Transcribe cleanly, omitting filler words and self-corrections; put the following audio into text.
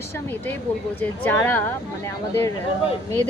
আমি এটাই বলবো যে যারা মানে আমাদের মেয়েদের।